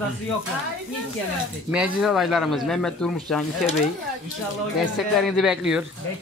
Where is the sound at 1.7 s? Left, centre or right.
Centre.